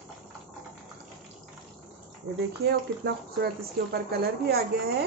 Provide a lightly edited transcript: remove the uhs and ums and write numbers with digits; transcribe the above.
ये देखिए और कितना खूबसूरत इसके ऊपर कलर भी आ गया है।